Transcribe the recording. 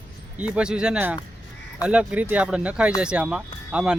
એ પછી છે ને અલગ રીતે આપણે નખાઈ જશે આમાં.